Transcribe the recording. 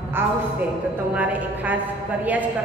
આવશે, તો તમારે એ ખાસ કર્યા જ.